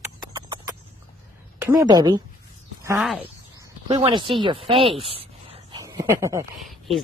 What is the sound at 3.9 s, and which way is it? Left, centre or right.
Speech, right.